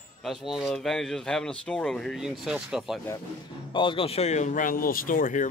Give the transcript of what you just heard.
That's one of the advantages of having a store over here. You can sell stuff like that. I was going to show you around the little store here.